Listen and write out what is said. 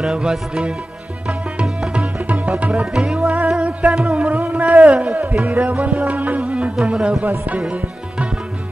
بس دی. په پردي وطن عمرونه تېرول هم دومره بس دی.